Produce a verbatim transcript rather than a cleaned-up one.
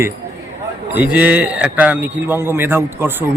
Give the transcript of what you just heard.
এই যে একটা নিখিলবঙ্গ মেধা উৎকর্ষ।